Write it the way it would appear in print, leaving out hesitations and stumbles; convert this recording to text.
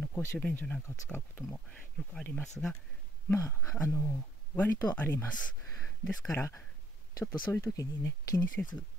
公衆便所なんかを使うこともよくありますが、まあ、割とあります。ですから、ちょっとそういう時にね、気にせず。